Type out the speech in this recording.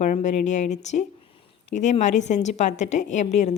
குழம்பு ரெடி ஆகிடுச்சு. இதே மாதிரி செஞ்சு பார்த்துட்டு எப்படி இருந்து.